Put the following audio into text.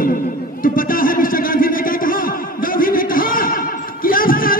तो पता है मिस्टर गांधी ने क्या कहा? गांधी ने कहा कि आप।